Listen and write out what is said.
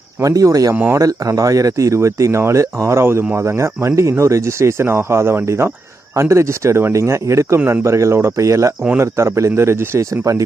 வண்டியுடைய மாடல் 2024 ஆறாவது மாதங்க. வண்டி இன்னும் ரெஜிஸ்ட்ரேஷன் ஆகாத வண்டி தான். அன்ரெஜிஸ்டர்டு வண்டிங்க. எடுக்கும் நண்பர்களோட பெயரில் ஓனர் தரப்பிலிருந்து ரெஜிஸ்ட்ரேஷன் பண்ணி.